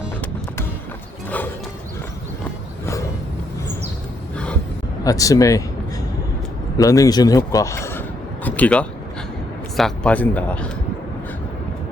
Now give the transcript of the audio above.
아침에 러닝 준 효과, 붓기가 싹 빠진다.